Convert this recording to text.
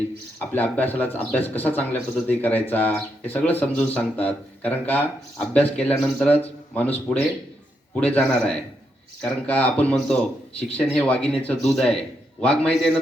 आपल्या अभ्यासालाच अभ्यास कसा चांगल्या पद्धतीने करायचा हे सगळं समजून सांगतात. कारण का अभ्यास केल्यानंतरच माणूस पुढे पुढे जाणार आहे. कारण का आपण म्हणतो शिक्षण हे वाघिणीचं दूध आहे. वाघ माहिती आहे ना?